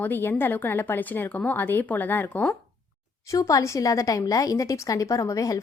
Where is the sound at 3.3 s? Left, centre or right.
Left.